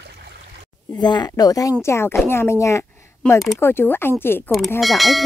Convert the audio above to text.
Dạ, Đỗ Thanh chào cả nhà mình ạ. Mời quý cô chú anh chị cùng theo dõi.